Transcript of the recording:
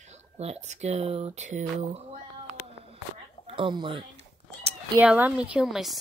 Let's go to... Oh my... Yeah, let me kill myself.